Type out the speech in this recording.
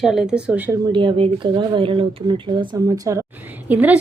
అయితే social media వేదికగా viral అవుతున్నట్లుగా సమాచారం. ఇంద్రజ.